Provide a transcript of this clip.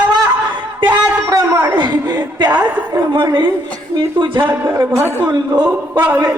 त्याचप्रमाणे मी तुझ्या गर्भातून लोप पावेल.